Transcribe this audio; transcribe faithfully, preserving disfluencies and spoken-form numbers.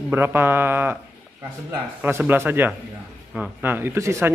Berapa? Kelas sebelas. Kelas sebelas saja? Ya. Nah, nah itu sisanya.